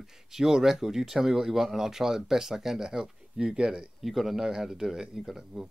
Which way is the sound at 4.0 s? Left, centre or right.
Centre.